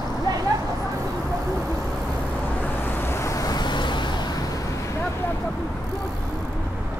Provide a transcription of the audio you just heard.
Я на самом деле такую. Я прям такую точную.